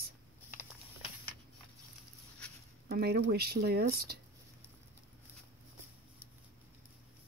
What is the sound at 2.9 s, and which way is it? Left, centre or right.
Speech, right.